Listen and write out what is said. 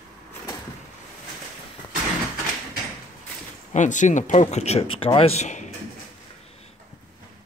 I haven't seen the poker chips, guys.